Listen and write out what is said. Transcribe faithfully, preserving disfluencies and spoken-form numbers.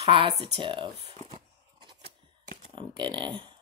Positive. I'm gonna